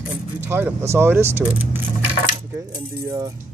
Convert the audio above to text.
And you tie them. That's all it is to it. Okay, and the